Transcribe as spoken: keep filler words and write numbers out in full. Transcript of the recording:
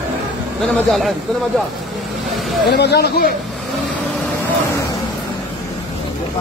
اعطينا مجال عين، اعطينا مجال، اعطينا مجال أخوي.